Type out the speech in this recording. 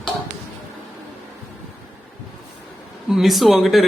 Miss உங்ககிட்ட.